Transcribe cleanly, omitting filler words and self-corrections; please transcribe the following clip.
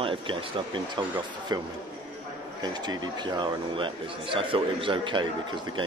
Might have guessed I've been told off for filming against GDPR and all that business. I thought it was okay because the